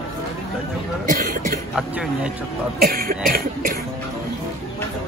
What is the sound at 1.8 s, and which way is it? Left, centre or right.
Speech, centre.